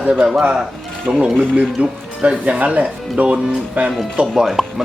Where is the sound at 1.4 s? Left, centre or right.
Right.